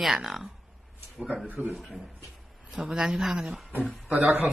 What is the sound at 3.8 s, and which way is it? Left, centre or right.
Speech, right.